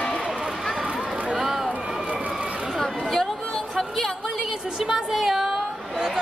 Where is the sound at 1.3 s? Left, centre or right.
Centre.